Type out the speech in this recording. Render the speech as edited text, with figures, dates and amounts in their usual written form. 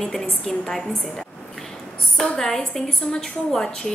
Ita-nia skin type ne'e saida. So guys, thank you so much for watching.